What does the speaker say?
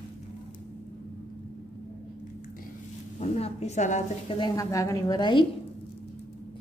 ඔන්න අපි සලාද ටික දැන් හදාගෙන ඉවරයි.